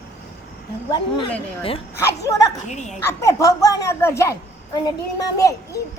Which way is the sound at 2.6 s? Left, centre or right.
Left.